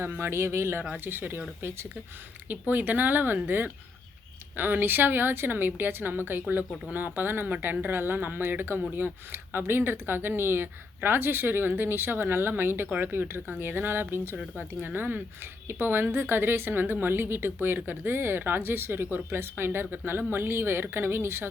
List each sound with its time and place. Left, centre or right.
0.0 s speech: right
0.9 s speech: right
2.5 s speech: right